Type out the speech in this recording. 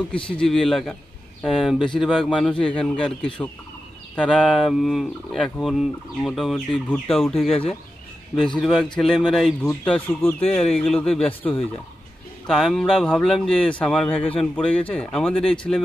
কৃষিজীবী এলাকা, বেশিরভাগ মানুষই এখানকার কৃষক। তারা এখন মোটামুটি ভুট্টা উঠে গেছে। বেশিরভাগ ছেলেমেয়েরা এই ভুট্টা শুকোতে আর এইগুলোতে ব্যস্ত হয়ে যায়। তা আমরা ভাবলাম যে সামার ভ্যাকেশন পড়ে গেছে, আমাদের এই ছেলে।